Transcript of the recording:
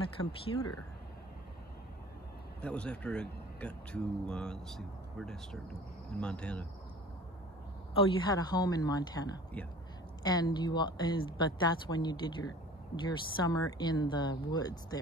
A computer. That was after I got to, let's see, where did I start doing? In Montana. Oh, you had a home in Montana. Yeah. But that's when you did your summer in the woods there.